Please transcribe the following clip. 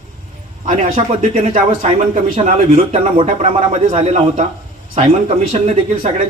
आणि अशा पद्धतीने ज्यावेळेस सायमन कमिशन आलं, विरोध त्यांना मोठ्या प्रमाणामध्ये झालेला होता. सायमन कमिशनने देखील सगळ्यांच्या.